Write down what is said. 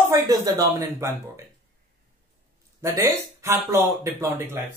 Phyte is the dominant plant body. That is haplodiplontic life